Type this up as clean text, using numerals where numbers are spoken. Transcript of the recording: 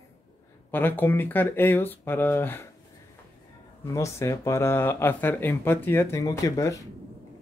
Para comunicar ellos, para, no sé, para hacer empatía, tengo que ver.